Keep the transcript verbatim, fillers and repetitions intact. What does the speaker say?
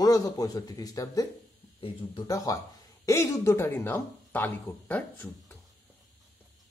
পনেরোশো পঁয়ষট্টি খ্রিস্টাব্দে এই যুদ্ধটা হয়। এই যুদ্ধটারই নাম তালিকোট্টার যুদ্ধ।